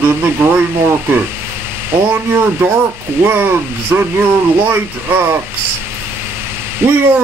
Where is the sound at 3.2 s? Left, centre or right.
Right.